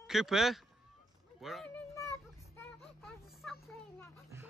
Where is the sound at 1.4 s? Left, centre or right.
Centre.